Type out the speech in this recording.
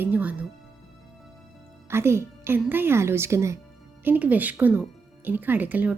വന്നു. അതെ, എന്തായി ആലോചിക്കുന്നത്? എനിക്ക് വിശക്കുന്നു, എനിക്ക് അടുക്കളയിലോട്ട്.